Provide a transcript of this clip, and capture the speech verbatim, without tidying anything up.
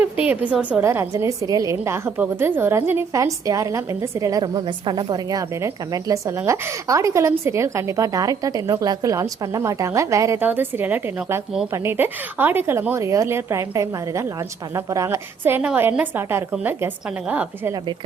Fifty எபிசோட்ஸோட Ranjani serial end ஆக போகுது. So Ranjani fans யாரெல்லாம் எந்த சீரியலை ரொம்ப மிஸ் பண்ண போறீங்க அப்படின்னு கமெண்ட்ல சொல்லுங்க. ஆடுகளம் சீரியல் கண்டிப்பாக டேரெக்டாக டென் ஓ கிளாக் லான்ச் பண்ண மாட்டாங்க. வேற ஏதாவது சீரியலை டென் ஓ கிளாக் மூவ் பண்ணிட்டு ஆடுகளமும் ஒரு earlier prime time மாதிரி தான் லான்ச் பண்ண போறாங்க. ஸோ என்ன என்ன ஸ்லாட்டாக இருக்கும்னு கெஸ் பண்ணுங்க. Official update.